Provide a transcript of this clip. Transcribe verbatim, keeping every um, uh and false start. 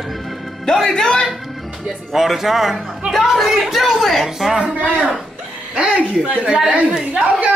Don't he do it? Yes. All the time. Don't he do it? All the time. Thank you. You gotta do it. You gotta Okay.